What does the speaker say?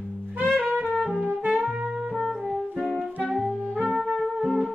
(no speech)